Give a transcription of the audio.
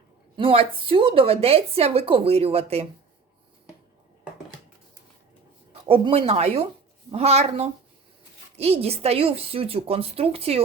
Ну, а цю доведеться виковирювати. Обминаю гарно і дістаю всю цю конструкцію.